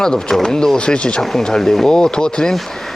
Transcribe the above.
하나도 없죠. 윈도우 스위치 작동 잘 되고 도어 트림.